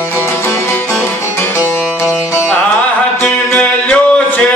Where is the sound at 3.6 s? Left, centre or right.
Centre.